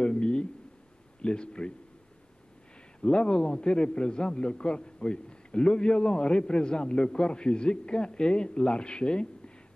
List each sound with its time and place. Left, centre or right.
0.0 s a sound: left
1.2 s a man's voice: left
3.0 s a man's voice: left